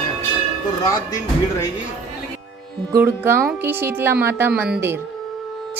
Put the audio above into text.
तो रात दिन भीड़ रहेगी। गुड़गांव की शीतला माता मंदिर।